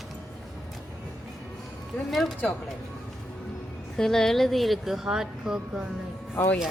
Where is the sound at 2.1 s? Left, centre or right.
Centre.